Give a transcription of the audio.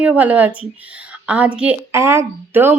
ভালো আছি। আজকে একদম।